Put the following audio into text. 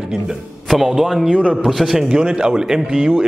جدا. فموضوع ال neural processing unit أو ال NPU.